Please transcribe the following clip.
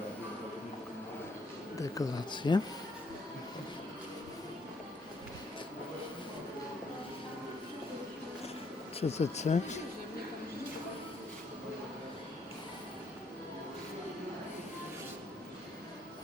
Dekoracje. CCC.